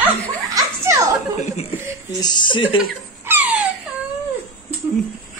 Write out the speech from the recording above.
আসো। ইস।